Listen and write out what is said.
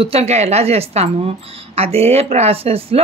గుత్తొంకాయ ఎలా చేస్తామో అదే ప్రాసెస్లో.